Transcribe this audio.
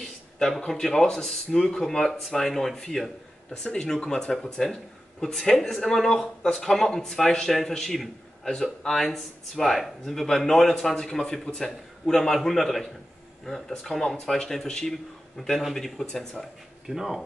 Da bekommt ihr raus, es ist 0,294. Das sind nicht 0,2%. Prozent ist immer noch das Komma um zwei Stellen verschieben. Also 1, 2. Dann sind wir bei 29,4%. Oder mal 100 rechnen. Ne? Das Komma um zwei Stellen verschieben und dann haben wir die Prozentzahl. Genau.